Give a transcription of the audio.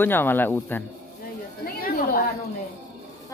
Malah udan. Ning endi lho anune?